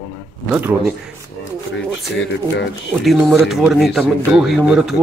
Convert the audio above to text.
На дрони. 3, 4, 5, 6, Один умиротворений, там другий умиротворений.